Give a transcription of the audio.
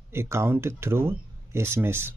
account through SMS।